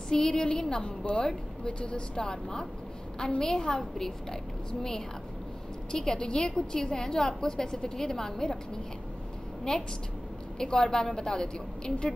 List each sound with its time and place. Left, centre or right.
0.1 s a woman's voice: centre
5.9 s a woman's voice: centre